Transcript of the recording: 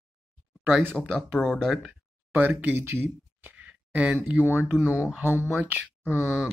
price of the product per kg, and you want to know how much